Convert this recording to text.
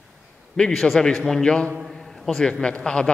Mégis az evést mondja, azért, mert Ádám.